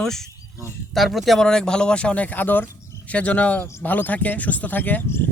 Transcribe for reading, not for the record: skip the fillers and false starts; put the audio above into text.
তার প্রতি আমার অনেক ভালোবাসা, অনেক আদর। সে যেন ভালো থাকে, সুস্থ থাকে।